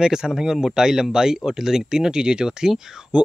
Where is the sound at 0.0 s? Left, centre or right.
Centre.